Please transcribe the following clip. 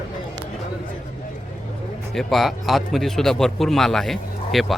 हे पहा, आतमध्ये सुद्धा भरपूर माल आहे. हे पहा.